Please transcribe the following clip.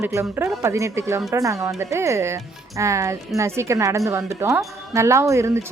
Kilometre இல்லை 18 kilometre நாங்கள் வந்துட்டு சீக்கிரம் நடந்து வந்துட்டோம். நல்லாவும் இருந்துச்சு.